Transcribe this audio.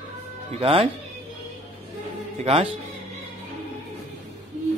Ekansh, Ekansh.